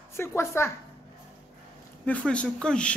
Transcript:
C'est quoi ça? Mes frères, quand